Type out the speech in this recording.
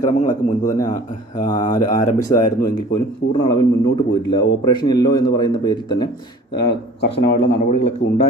ക്രമങ്ങളൊക്കെ മുൻപ് തന്നെ ആരംഭിച്ചതായിരുന്നു എങ്കിൽ പോലും പൂർണ്ണ അളവിൽ മുന്നോട്ട് പോയിട്ടില്ല. ഓപ്പറേഷൻ യെല്ലോ എന്ന് പറയുന്ന പേരിൽ തന്നെ കർശനമായിട്ടുള്ള നടപടികളൊക്കെ.